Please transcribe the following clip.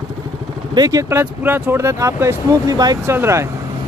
देखिए क्लच पूरा छोड़ दे तो आपका स्मूथली बाइक चल रहा है।